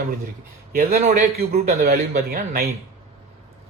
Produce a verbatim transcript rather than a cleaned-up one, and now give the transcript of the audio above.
முடிஞ்சிருக்கு. எதனுடைய cube root அந்த வேல்யூன்னு பார்த்தீங்கன்னா நைன்.